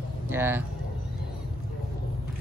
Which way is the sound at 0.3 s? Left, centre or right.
Centre.